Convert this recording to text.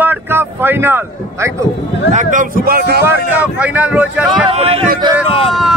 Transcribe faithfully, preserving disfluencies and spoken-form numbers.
Cup final, তাই তো? একদম super super cup final রয়েছে আজকে কলিঙ্গতে।